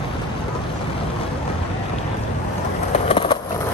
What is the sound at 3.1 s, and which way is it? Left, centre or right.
Skateboard, centre.